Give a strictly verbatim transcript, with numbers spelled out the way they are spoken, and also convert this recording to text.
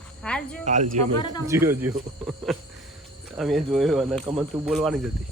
હાલ જો. હાલ જ્યો મેં. ખબર તમને? જ્યો જ્યો, અમે જોયો અને કમન તું બોલવાની જ હતી.